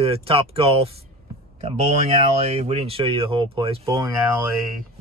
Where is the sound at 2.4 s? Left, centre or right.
Centre.